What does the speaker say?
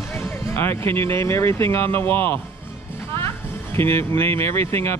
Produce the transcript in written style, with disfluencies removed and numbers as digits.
All right, can you name everything on the wall? Huh? Can you name everything up